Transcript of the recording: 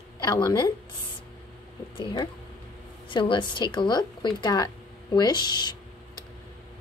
Elements. Right there. So let's take a look. We've got Wish,